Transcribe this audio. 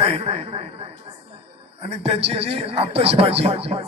आणि त्याची जी आतषबाजी.